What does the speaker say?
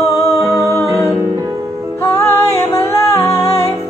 I am alive.